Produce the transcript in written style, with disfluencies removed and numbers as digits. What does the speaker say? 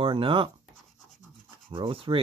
No. Row 3.